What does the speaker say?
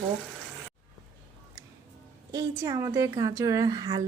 এই যে আমাদের গাজরের হালুয়া।